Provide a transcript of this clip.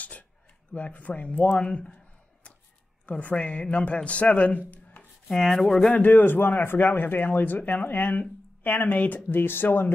Go back to frame 1, go to frame numpad 7, and what we're going to do is, I forgot we have to animate the cylinder.